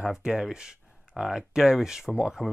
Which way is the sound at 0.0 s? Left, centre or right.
Centre.